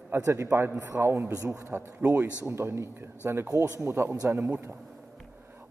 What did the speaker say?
Als er die beiden Frauen besucht hat, Lois und Eunike, seine Großmutter und seine Mutter.